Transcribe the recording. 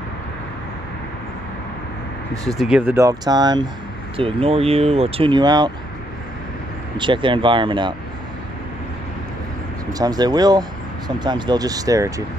This is to give the dog time to ignore you or tune you out and check their environment out. Sometimes they will, sometimes they'll just stare at you.